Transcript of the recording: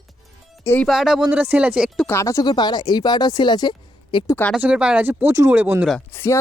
এই পায়রাটা বন্ধুরা সেল আছে, একটু কাটা চোখের পায়রা। এই পায়রাটাও সেল আছে, একটু কাটা চোখের পায়রা আছে, প্রচুর ওড়ে বন্ধুরা। সিয়া।